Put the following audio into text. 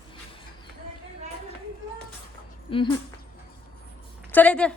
चल येते.